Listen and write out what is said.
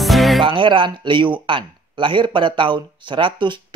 Pangeran Liu An lahir pada tahun 100.